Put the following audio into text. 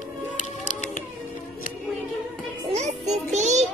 Look, Sissy.